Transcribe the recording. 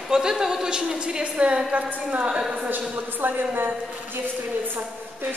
Вот это вот очень интересная картина, это значит «Благословенная девственница». То есть